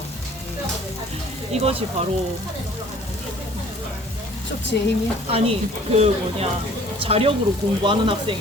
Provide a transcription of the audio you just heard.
이것이 바로 쪽지의 힘이야. 아니, 그 뭐냐, 자력으로 공부하는 학생.